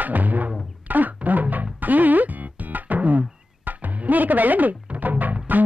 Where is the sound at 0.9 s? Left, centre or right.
Right.